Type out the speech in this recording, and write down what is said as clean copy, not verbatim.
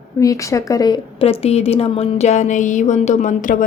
ವೀಕ್ಷಕರೇ, ಪ್ರತಿದಿನ ಮುಂಜಾನೆ ಈ ಒಂದು ಮಂತ್ರವನ್ನು.